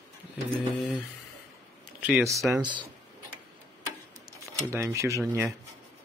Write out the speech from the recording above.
Czy jest sens? Wydaje mi się, że nie.